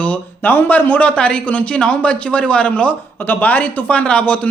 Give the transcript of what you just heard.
November 3వ తారీఖు నుంచి నవంబర్ చివరి వారంలో ఒక భారీ తుఫాన్ రాబోతుంది.